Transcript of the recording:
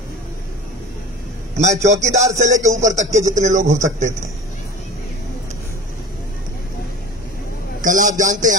मैं चौकीदार से लेकर ऊपर तक के जितने लोग हो सकते थे। कल आप जानते हैं।